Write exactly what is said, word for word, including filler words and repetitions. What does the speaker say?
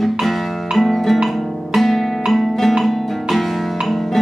(no speech)